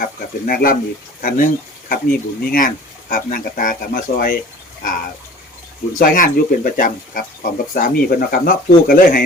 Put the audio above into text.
ครับก็เป็นนักล่ำอีกท่านหนึงครับมีบุญมีงานครับนางกระตากับมาซอย บุญซอยงานอยู่เป็นประจำครับของกับสามีเพิ่นเนาะครับเนาะปู่ก็เลยให้